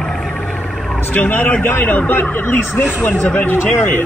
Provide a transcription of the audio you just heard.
Still not our dino, but at least this one's a vegetarian.